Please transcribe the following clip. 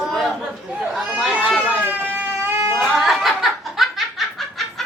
Ako may.